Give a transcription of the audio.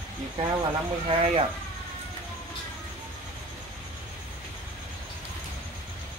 Chiều cao là 52 ạ.